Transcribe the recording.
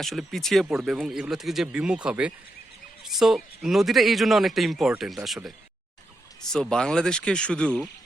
আসলে পিছিয়ে পড়বে এবং এগুলো থেকে যে বিমুখ হবে। সো নদীটা এই জন্য অনেকটা ইম্পর্টেন্ট আসলে। সো বাংলাদেশকে শুধু